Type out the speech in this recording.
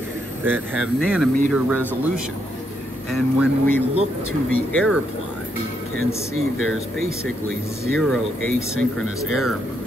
That have nanometer resolution. And when we look to the error plot, we can see there's basically zero asynchronous error.